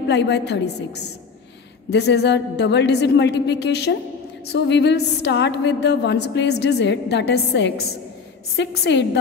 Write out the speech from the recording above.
By 36. This is a double digit multiplication. So we will start with the ones place digit, that is 6. 6 8.